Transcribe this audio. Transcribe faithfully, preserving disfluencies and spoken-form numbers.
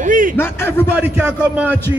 Not everybody can come marching.